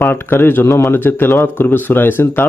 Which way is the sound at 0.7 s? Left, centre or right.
Left.